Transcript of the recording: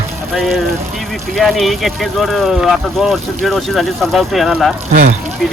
आता ती विकली आणि ही घेतली जोड. आता 2 वर्ष, 1.5 वर्ष झाली सांभाळतो यांना.